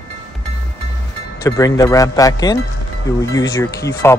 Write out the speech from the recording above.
To bring the ramp back in, you will use your key fob.